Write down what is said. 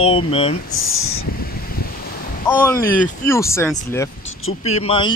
Moments. Only a few cents left to pay my